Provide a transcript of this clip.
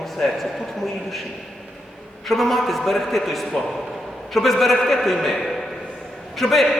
Серці, тут в моїй душі. Щоб мати, зберегти той спокій, щоб зберегти той мир, щоб